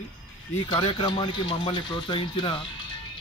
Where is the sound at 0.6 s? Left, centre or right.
Centre.